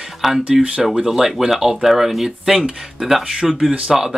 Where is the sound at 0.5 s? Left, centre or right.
Right.